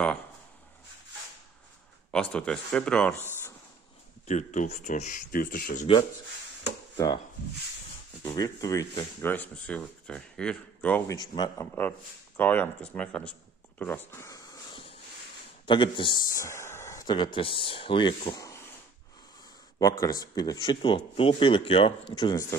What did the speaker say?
Tā. 8. Februārs 2023. Gads. Tā. Virtuvīte, gaismas ielikta ir, galdiņš ar kājām, kas mehānismi turās. Tagad es lieku, vakar es pieliku šito, to pieliku, jā, un šodien es.